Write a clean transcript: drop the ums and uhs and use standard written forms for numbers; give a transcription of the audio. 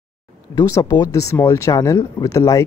Do support this small channel with a like.